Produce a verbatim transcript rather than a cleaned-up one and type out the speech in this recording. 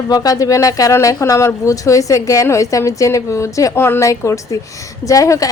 বকা দিবে না, কারণ এখন আমার বুঝ হয়েছে, জ্ঞান হয়েছে, আমি জেনে বুঝে অন্যায় করছি। যাই হোক।